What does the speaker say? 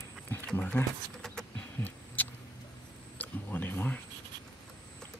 មើលណា មួនេះមក។